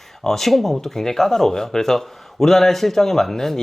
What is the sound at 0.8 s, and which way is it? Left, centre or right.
Speech, centre.